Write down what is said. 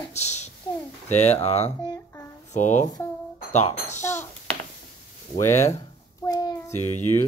There are four dogs. Where do you